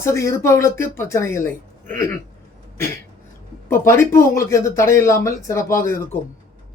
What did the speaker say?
வசதி இருப்பவர்களுக்கு பிரச்சனை இல்லை. இப்போ படிப்பு உங்களுக்கு எந்த தடை இல்லாமல் சிறப்பாக இருக்கும்.